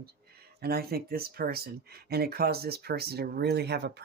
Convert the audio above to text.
And I think this person, and it caused this person to really have a